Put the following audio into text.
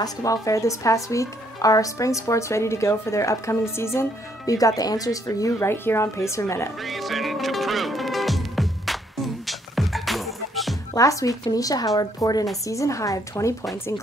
Basketball fair this past week? Are our spring sports ready to go for their upcoming season? We've got the answers for you right here on Pacer Minute. Reason to prove. Last week, Phoenicia Howard poured in a season high of 20 points in